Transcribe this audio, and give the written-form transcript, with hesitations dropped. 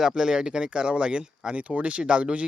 आपल्याला या ठिकाणी करावं लागेल आणि थोडीशी डागडुजी.